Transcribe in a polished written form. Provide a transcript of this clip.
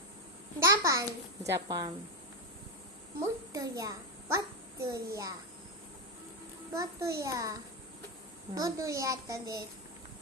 Japan. Japan. Mongolia, Australia, Australia, Australia একটা দেশ।